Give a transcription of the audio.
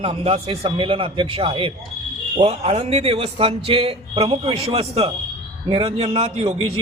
नामदास हे संमेलन अध्यक्ष आहेत व आळंदी देवस्थानचे प्रमुख विश्वस्त निरंजननाथ योगीजी.